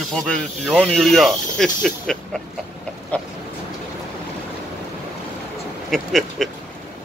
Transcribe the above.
Pobediti, on ili ja?